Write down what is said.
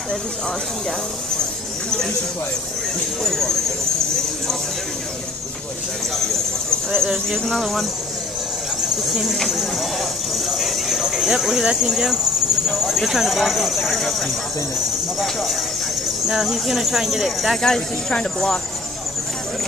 That is awesome, guys. Wait, there's another one. This team. Yep, look at that team go. They're trying to block it. No, he's gonna try and get it. That guy's just trying to block.